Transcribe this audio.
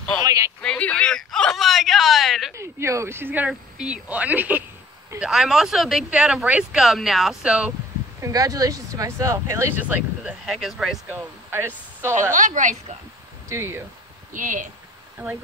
Oh my god. Maybe we, oh my god. Yo, she's got her feet on me. I'm also a big fan of RiceGum now, so congratulations to myself. Haley's just like, who the heck is RiceGum? I just saw that. I love RiceGum. Do you? Yeah. I like